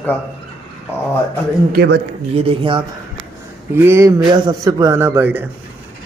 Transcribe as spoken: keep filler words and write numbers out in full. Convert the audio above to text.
का। और अब इनके बच ये देखें आप, ये मेरा सबसे पुराना बर्ड है।